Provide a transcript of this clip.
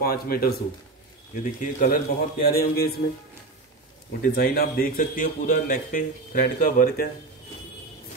5 metre suit. ये देखिए colour बहुत प्यारे होंगे इसमें और डिजाइन आप देख सकते हो, पूरा नेक पे थ्रेड का वर्क है।